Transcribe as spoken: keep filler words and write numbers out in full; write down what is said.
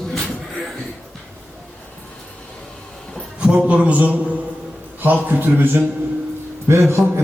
Folklorumuzun, halk kültürümüzün ve halk